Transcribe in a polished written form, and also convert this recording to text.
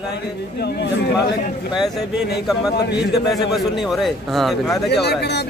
जब मालिक पैसे भी नहीं कम, मतलब बीज के पैसे वसूल नहीं हो रहे, हाँ, फायदा क्या हो रहा है?